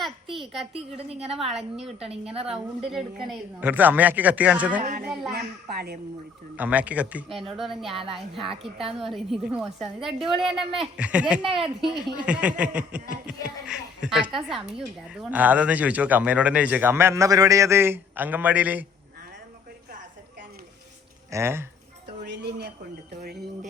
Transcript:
കത്തി കത്തി കിടന്ന് ഇങ്ങനെ വളഞ്ഞു കിട്ടണം, ഇങ്ങനെ റൗണ്ടിൽ എടുക്കണായിരുന്നു. എടുത്ത് അമ്മയാക്കി കത്തി കാണിച്ചത്. ഞാൻ പാളയം പോയിട്ടുണ്ട്. അമ്മയാക്കി കത്തി. എന്നോട് പറഞ്ഞു ഞാൻ ആക്കിത്താന്ന് പറയുന്നത് ഇത് മോശമാണ്, ഇത് അടിപൊളി തന്നെ അമ്മേ, ഇതന്നെ കത്തി ആക്കാൻ സമയമില്ല, അതുകൊണ്ട്. അതൊന്ന് ചോദിച്ചു നോക്കാം, അമ്മേനോട് തന്നെ ചോദിച്ചു നോക്കാം. അമ്മ എന്നാ പരിപാടി അത് അംഗൻവാടിയില്? നാളെ നമുക്കൊരു ക്ലാസ് എടുക്കാനുണ്ട്. ഏ? തൊഴിലിനെ കൊണ്ട്, തൊഴിലിന്റെ.